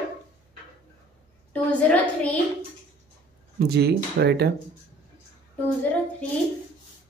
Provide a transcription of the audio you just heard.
203। जी, right है। 203।